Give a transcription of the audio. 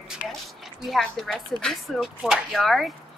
area. We have the rest of this little courtyard.